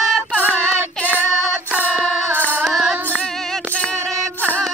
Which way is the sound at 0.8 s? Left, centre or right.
Left.